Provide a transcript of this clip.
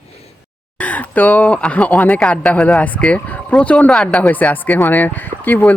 তো অনেক আড্ডা হলো আজকে, প্রচণ্ড আড্ডা হয়েছে আজকে, মানে কি বলবো।